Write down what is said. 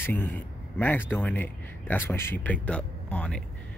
Seen Max doing it, that's when she picked up on it.